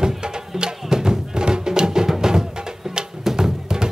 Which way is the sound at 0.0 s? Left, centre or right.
Right.